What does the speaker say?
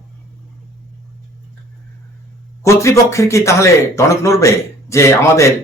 কর্তৃপক্ষের কি তাহলে টনক নড়বে যে আমাদের